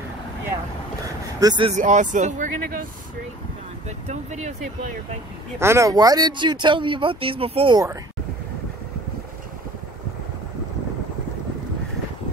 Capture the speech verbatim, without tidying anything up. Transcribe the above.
Yeah. This is awesome. So we're gonna go straight, John, but don't videotape while you're biking. I know. Why didn't you tell me about these before?